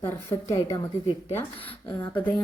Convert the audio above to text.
Perfect ആയിട്ട് നമുക്ക് കിട്ടുക. അപ്പോൾ ഇത്.